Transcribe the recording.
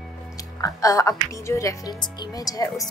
अपनी जो reference image है उस।